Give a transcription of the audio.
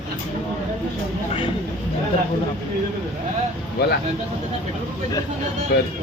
नंतर बोला. बोला.